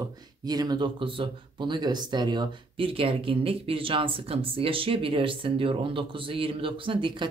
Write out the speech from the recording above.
29'u bunu gösteriyor. Bir gerginlik, bir can sıkıntısı yaşayabilirsin diyor. 19'u 29'una dikkat.